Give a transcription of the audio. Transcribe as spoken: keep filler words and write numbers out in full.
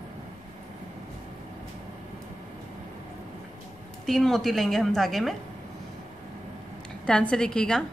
तीन मोती लेंगे हम धागे में। ध्यान से देखिएगा।